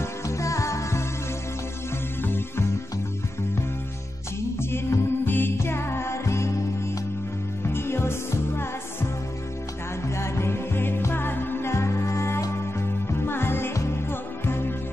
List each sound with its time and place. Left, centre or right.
0.0 s music: left
2.2 s music: left
4.6 s music: left
7.6 s music: left
10.0 s music: left